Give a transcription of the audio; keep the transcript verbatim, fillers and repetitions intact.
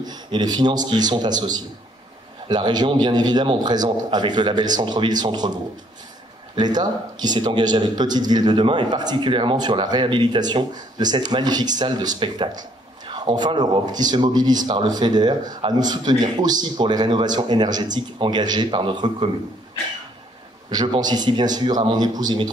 Et les finances qui y sont associées. La région, bien évidemment, présente avec le label Centre-Ville, Centre-Bourg. L'État, qui s'est engagé avec Petite Ville de Demain, et particulièrement sur la réhabilitation de cette magnifique salle de spectacle. Enfin, l'Europe, qui se mobilise par le FEDER à nous soutenir aussi pour les rénovations énergétiques engagées par notre commune. Je pense ici bien sûr à mon épouse et mes